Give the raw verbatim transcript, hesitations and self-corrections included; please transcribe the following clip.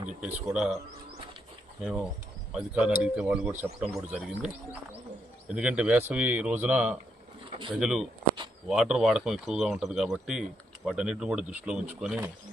అని చెప్పేసి కూడా మేము అధికారులు అడిగితే వాళ్ళు కూడా చెప్పడం కూడా జరిగింది. ఎందుకంటే వేసవి రోజున ప్రజలు వాటర్ వాడకం ఎక్కువగా ఉంటుంది కాబట్టి వాటన్నిటిని కూడా దృష్టిలో ఉంచుకొని.